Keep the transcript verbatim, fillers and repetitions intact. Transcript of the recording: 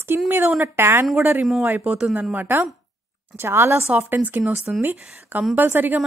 Skin మీద ఉన్న tan కూడా రిమూవ్ అయిపోతుంది అనమాట. చాలా soft and skin వస్తుంది. కంపల్సరీగా.